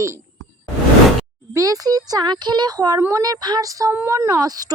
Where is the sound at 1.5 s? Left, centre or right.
Right.